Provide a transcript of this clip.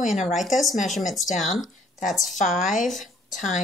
In and write those measurements down. That's 5 times